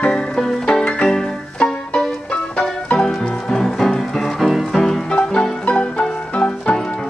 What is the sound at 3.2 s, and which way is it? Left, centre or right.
Music, centre.